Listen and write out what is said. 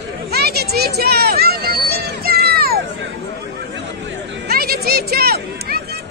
Haydi Çiço! Haydi Çiço! Haydi Çiço!